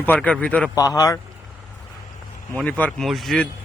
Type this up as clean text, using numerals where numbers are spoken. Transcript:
পার্কের ভিতরে পাহাড়, মণিপার্ক মসজিদ।